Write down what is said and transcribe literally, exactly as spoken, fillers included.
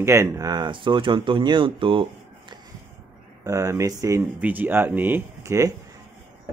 Kan? Ha, so contohnya untuk uh, mesin V G R ni, okey.